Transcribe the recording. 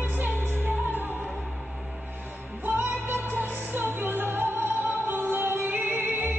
Wipe the dust of your love, let it.